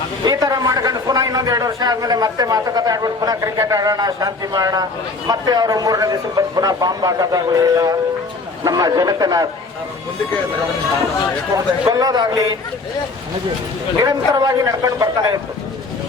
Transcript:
ಈ ತರ ಮಾಡ್ಕೊಂಡು ಪುನಃ ಇನ್ನೊಂದ್ 2 ವರ್ಷ ಆದ್ಮೇಲೆ ಮತ್ತೆ ಮಾತುಕತೆ ಆಡ್ಬಿಟ್ಟು ಪುನಃ ಕ್ರಿಕೆಟ್ ಆಡೋಣ, ಶಾಂತಿ ಮಾಡೋಣ. ಮತ್ತೆ ಅವರು ಮೂರನೇ ದಿವಸ ಬಂದು ಪುನಃ ಬಾಂಬ್ ಹಾಕೋದಾಗ್ಲಿ, ಇಲ್ಲ ನಮ್ಮ ಜನತೆನ ಕೊಲ್ಲೋದಾಗ್ಲಿ ನಿರಂತರವಾಗಿ ನಡ್ಕೊಂಡು ಬರ್ತಾನೆ ಇತ್ತು.